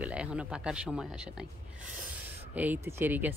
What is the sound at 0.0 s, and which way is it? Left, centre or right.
Speech, centre.